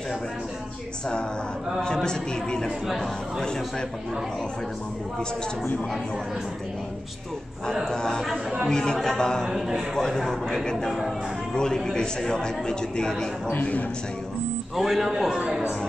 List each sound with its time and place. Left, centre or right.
2.0 s a woman's voice: centre
7.8 s a woman's voice: centre
8.9 s speech: centre
9.2 s a woman's voice: centre
9.5 s a man's voice: centre
9.9 s a woman's voice: centre
14.8 s a man's voice: centre